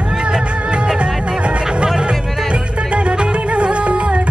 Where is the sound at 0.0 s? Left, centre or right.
Right.